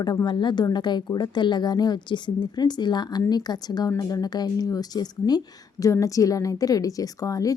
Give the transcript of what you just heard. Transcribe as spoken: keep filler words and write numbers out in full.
వల్ల దొండకాయ కూడా తెల్లగానే వచ్చేసింది ఫ్రెండ్స్. ఇలా అన్ని కచ్చగా ఉన్న దొండకాయలని యూస్ చేసుకుని జొన్న చీలని అయితే రెడీ చేసుకోవాలి.